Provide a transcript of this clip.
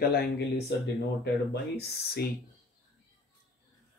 Angle is denoted by C.